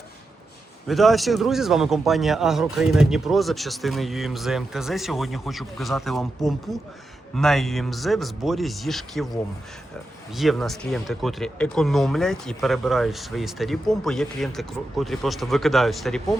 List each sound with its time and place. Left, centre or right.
0.9 s speech: centre